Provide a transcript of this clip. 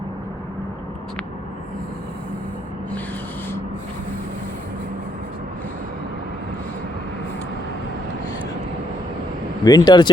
Winter.